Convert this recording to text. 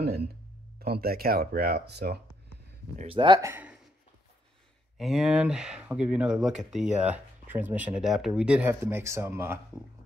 And pump that caliper out. So there's that. And I'll give you another look at the transmission adapter. We did have to make some